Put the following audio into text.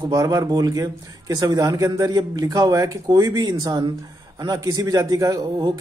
बार बार बोल के कि संविधान के अंदर ये लिखा हुआ है कि कोई भी इंसान है ना, किसी भी जाति का हो।